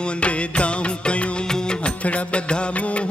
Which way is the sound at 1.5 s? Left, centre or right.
Left.